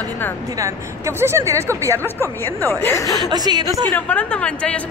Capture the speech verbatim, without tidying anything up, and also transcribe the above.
Dinant. Dinant. ¿Qué obsesión tienes con pillarlos comiendo, eh? O sigui, És que no paren de menjar, jo.